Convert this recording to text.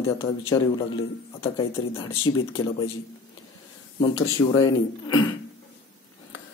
आता विचार येऊ लागले, आता काहीतरी धाडशी बेत केला पाहिजे. नंतर शिवरायांनी.